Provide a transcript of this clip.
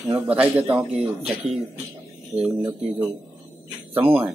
इन लोग बधाई देता हूँ कि सखी इन लोग की जो समूह है।